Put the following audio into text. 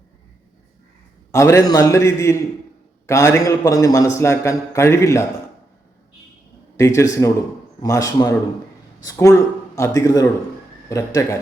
അവരെ നല്ല രീതിയിൽ കാര്യങ്ങൾ പറഞ്ഞ് മനസ്സിലാക്കാൻ കഴിവില്ലാത്ത ടീച്ചേഴ്സിനോടും മാഷുമാരോടും സ്കൂൾ അധികൃതരോടും ഒരൊറ്റ കാര്യം.